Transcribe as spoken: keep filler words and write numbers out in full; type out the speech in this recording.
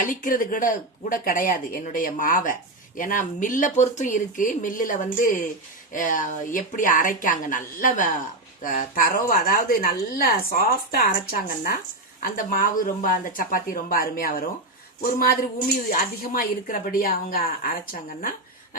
சலிக்கிறது கூட கூட கிடையாது என்னுடைய மாவை. ஏன்னா மில்லை பொறுத்தும் இருக்கு. மில்லுல வந்து அஹ், எப்படி அரைக்காங்க, நல்லா வ- த- தரோவா, அதாவது நல்லா சாஃப்டா அரைச்சாங்கன்னா அந்த மாவு ரொம்ப, அந்த சப்பாத்தி ரொம்ப அருமையா வரும். ஒரு மாதிரி உமி அதிகமா இருக்கிறபடியா அவங்க அரைச்சாங்கன்னா.